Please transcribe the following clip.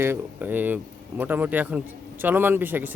মোটামুটি এখন চলমান বিষয় কিছু।